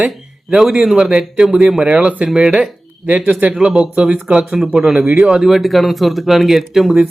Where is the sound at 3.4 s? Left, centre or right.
Right.